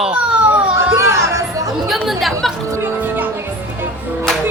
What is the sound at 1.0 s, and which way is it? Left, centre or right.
Music, right.